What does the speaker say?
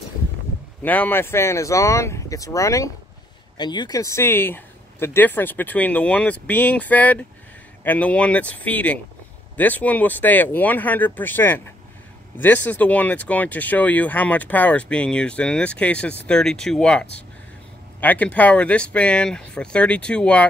Now my fan is on, it's running, and you can see the difference between the one that's being fed and the one that's feeding. This one will stay at 100%. This is the one that's going to show you how much power is being used, and in this case it's 32 watts. I can power this fan for 32 watts.